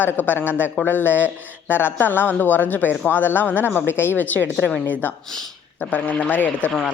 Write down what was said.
இருக்குது பாருங்கள், அந்த குடல் இந்த ரத்தம்லாம் வந்து உறைஞ்சு போயிருக்கும். அதெல்லாம் வந்து நம்ம அப்படி கை வச்சு எடுத்துட வேண்டியது தான். இதை பாருங்கள், இந்த மாதிரி எடுத்துடணும்.